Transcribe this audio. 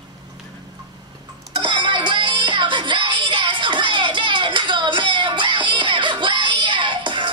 I'm on my way out, late ass, where that nigga, man, where he at, where he at?